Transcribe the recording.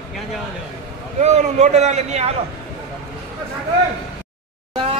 ક્યાં જવા? ઓલું લોડર હાલે નહીં, હાલો.